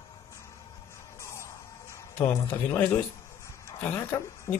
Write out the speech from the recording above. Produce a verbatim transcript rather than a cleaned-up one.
Toma, tá vindo mais dois. Caraca, me